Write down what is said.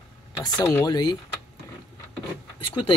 Passar um óleo aí. Escuta aí.